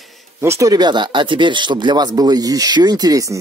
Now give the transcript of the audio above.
Ну что, ребята, а теперь, чтобы для вас было еще интереснее,